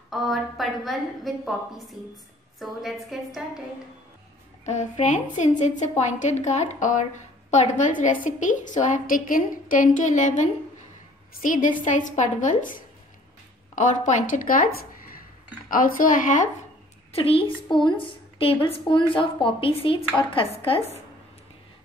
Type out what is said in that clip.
Or Padwal with poppy seeds. So let's get started. Friends, since it's a pointed gourd or Padwal's recipe, so I have taken 10 to 11, see this size Padwals or pointed gourds. Also I have 3 tablespoons of poppy seeds or khaskhas.